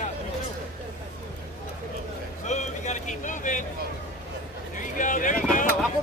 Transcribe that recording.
Move, you gotta keep moving. There you go, there you go.